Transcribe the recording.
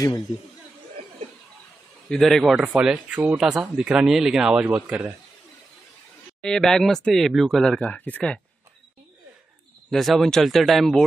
मिलती। इधर एक वाटरफॉल है, छोटा सा, दिख रहा नहीं है लेकिन आवाज़ बहुत कर रहा है। ये बैग मस्त है, ये ब्लू कलर का, किसका है? जैसे अपन चलते टाइम बोर्ड।